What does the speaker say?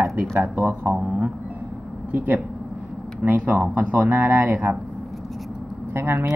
ติดกับตัวของ ที่เก็บ ในส่วนของคอนโซลหน้าได้เลยครับ ใช้งานไม่